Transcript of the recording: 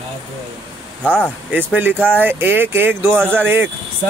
हाँ, इस पे लिखा है 1/1/2001।